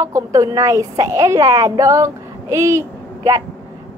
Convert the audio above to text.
Cụm từ này sẽ là đơn y gạch.